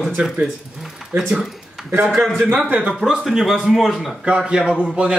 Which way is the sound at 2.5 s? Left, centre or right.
Right.